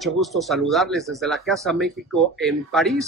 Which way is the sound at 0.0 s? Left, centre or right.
Centre.